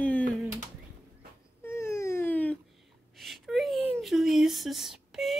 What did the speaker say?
Strangely suspicious.